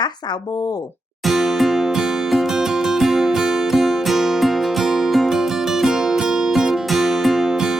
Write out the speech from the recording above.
สาวโบ